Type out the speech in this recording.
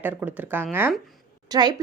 கொடுத்துருக்காங்க. ட்ரை.